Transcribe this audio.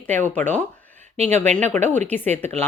தேவைப்படும். நீங்கள் வெண்ணெய் கூட உருக்கி சேர்த்துக்கலாம்.